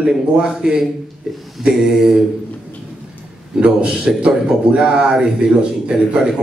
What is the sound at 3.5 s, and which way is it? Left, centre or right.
A man's voice, right.